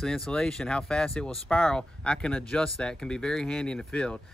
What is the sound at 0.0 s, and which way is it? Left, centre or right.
Speech, centre.